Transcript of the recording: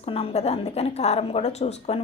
కదా, అందుకని కారం కూడా చూసుకొని.